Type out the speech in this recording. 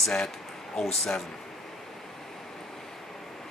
Z07.